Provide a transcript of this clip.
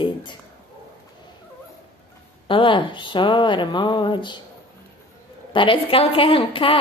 Olha lá, chora, morde. Parece que ela quer arrancar.